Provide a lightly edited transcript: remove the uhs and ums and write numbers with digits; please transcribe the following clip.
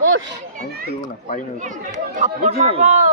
বস। আমি খেলবো না, পারি না। থাপ্পড় মারবো।